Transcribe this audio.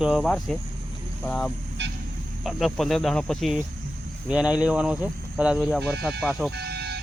વાર છે, પણ આ 10-15 દાણા પછી વેનાઈ લેવાનો છે. કદાચ વળી આ વરસાદ પાછો.